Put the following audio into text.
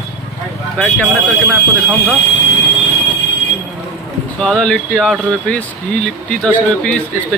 Back camera करके मैं आपको दिखाऊंगा। सादा लिट्टी 8 रुपये पीस, घी लिट्टी 10 रुपये पीस।